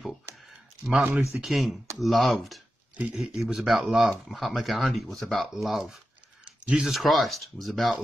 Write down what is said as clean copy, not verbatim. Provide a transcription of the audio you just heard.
Martin Luther King loved. He was about love. Mahatma Gandhi was about love. Jesus Christ was about